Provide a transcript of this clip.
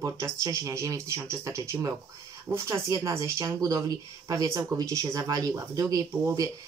Podczas trzęsienia ziemi w 1303 roku. Wówczas jedna ze ścian budowli prawie całkowicie się zawaliła. W drugiej połowie